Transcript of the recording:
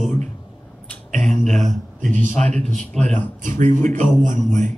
And they decided to split up. Three would go one way.